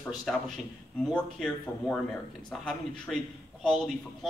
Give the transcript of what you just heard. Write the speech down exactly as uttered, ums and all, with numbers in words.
For establishing more care for more Americans, not having to trade quality for quantity.